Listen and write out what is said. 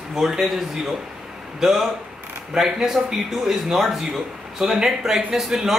Voltage is 0. The brightness of T2 is not 0. So the net brightness will not